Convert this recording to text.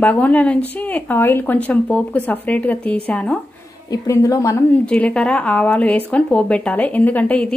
బగోన్ల నుంచి ఆయిల్ కొంచెం పోపుకు సపరేట్గా తీసాను. ఇప్పుడు ఇందులో మనం జీలకర్ర ఆవాలు వేసుకొని పోపు పెట్టాలి. ఎందుకంటే ఇది